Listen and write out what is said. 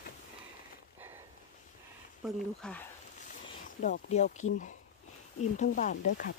เบิ่งดูค่ะ ดอกเดียวกินอิ่มทั้งบ้านเด้อค่ะ